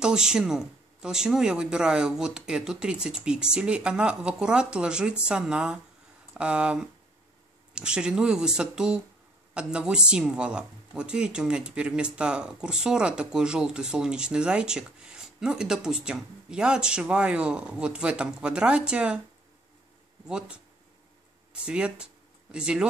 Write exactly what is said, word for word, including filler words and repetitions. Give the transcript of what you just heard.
Толщину. Толщину я выбираю вот эту, тридцать пикселей. Она в аккурат ложится на э, ширину и высоту одного символа. Вот видите, у меня теперь вместо курсора такой желтый солнечный зайчик. Ну и, допустим, я отшиваю вот в этом квадрате вот цвет зеленый.